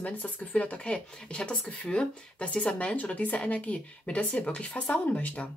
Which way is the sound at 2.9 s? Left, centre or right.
Left.